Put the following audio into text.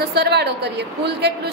સરવાળો કરીએ. કુલ કેટલું?